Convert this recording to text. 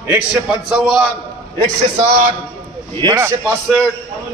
155, 160, 165.